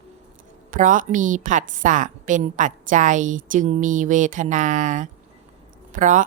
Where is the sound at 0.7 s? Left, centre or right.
Right.